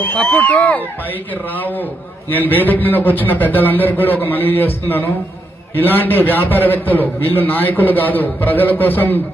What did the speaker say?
పైకి రావు. నేను వేదిక మీద వచ్చిన పెద్దలందరికీ కూడా ఒక మనవి చేస్తున్నాను. ఇలాంటి వ్యాపారవేత్తలు వీళ్ళు నాయకులు కాదు, ప్రజల కోసం.